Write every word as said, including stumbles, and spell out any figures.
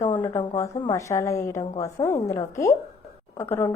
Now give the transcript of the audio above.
ఉండటం కోసం, మసాలా వేయడం కోసం ఇందులోకి ఒక రెండు.